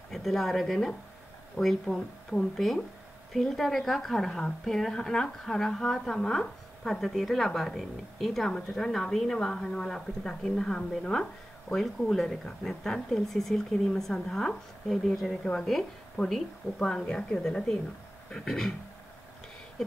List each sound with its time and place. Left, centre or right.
0.1 s a woman's voice: centre